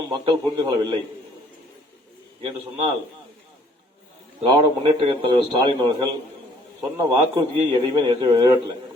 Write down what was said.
மக்கள் புரிந்து கொள்ளவில்லை என்று சொன்னால், திராவிட முன்னேற்ற தலைவர் ஸ்டாலின் அவர்கள் சொன்ன வாக்குறுதியை எதையுமே நிறைவேற்றல.